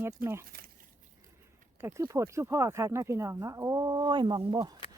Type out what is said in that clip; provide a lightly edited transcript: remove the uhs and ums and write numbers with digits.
ห็ดแหม ก็คือโพดคือพ้อคักนะพี่น้องเนาะ โอ้ย หม่องบ่